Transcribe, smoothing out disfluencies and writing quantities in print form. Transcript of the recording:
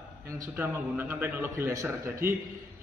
yang sudah menggunakan teknologi laser. Jadi